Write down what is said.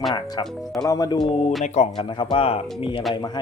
มากๆครับเดี๋ยวเรามาดูในกล่องกันนะครับว่ามีอะไรมาให้